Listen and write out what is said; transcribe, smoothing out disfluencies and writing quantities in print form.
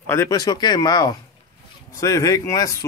Aí depois que eu queimar, ó, você vê que não é